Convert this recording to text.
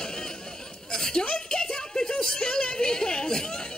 Don't get up, it'll spill everywhere.